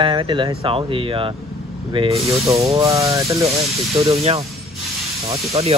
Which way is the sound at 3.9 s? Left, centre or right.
Right.